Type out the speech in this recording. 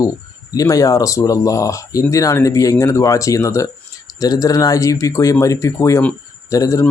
ലിമ യാ റസൂലല്ലാഹ്, എന്തിനാണ് നബി എങ്ങനെ ദുആ ചെയ്യുന്നത്? ദരിദ്രനായി ജീവിപ്പിക്കുകയും മരിപ്പിക്കുകയും.